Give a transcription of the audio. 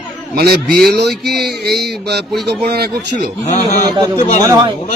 মানে বিএলওই কি এই পরিকল্পনাটা করছিল? মনে হয়।